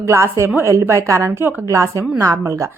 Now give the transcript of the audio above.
Glass ఏమో ఎల్లిపాయ కారానికి, ఒక గ్లాస్ ఏమో నార్మల్గా.